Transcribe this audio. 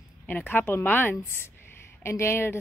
In a couple months. And Daniel